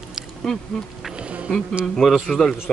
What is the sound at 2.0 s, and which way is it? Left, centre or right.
Speech, centre.